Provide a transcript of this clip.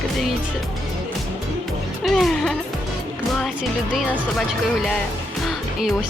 Дивіться. Клас, і людина з собачкою гуляє. І ось.